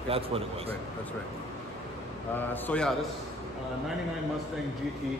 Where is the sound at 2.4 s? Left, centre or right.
Centre.